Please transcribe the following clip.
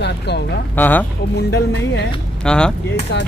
हाथ का होगा। हाँ हाँ। वो मुंडल में ही है। हाँ हाँ। ये।